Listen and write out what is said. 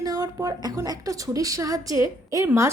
নেওয়ার পর এখন একটা ছুরির সাহায্যে এর মাঝ